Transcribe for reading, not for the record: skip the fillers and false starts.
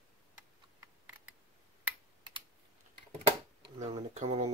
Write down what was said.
And I'm going to come along